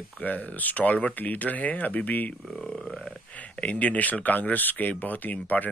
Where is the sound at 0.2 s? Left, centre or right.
Left.